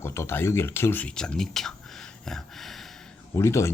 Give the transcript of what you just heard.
또 다육이를 키울 수 있지 않니까. 예. 우리도.